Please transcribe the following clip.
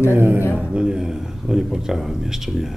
Nie, no nie płakałem jeszcze, nie.